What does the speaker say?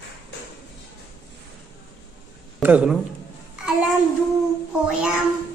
सुनो। Alandu poem.